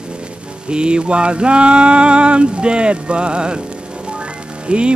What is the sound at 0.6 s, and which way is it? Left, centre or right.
Mantra, right.